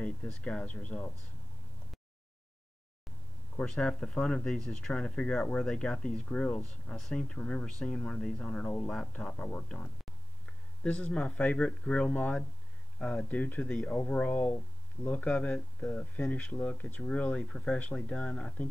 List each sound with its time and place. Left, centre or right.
0.0 s speech: centre
3.6 s speech: centre